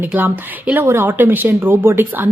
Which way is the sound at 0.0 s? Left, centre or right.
Right.